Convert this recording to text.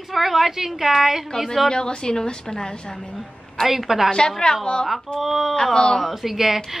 Thanks for watching, guys. Comment nyo kung sino mas panalo sa amin. Ay, panalo. Siyempre ako. Ako. Ako. Sige.